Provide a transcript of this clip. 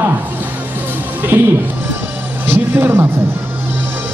3, 14.